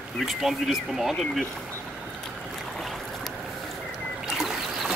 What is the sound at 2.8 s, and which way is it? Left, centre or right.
Boat, centre.